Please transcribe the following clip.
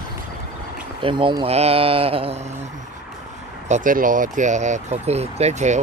Peb Hmoob mas tau tej laus tias qhov twg teb chaws.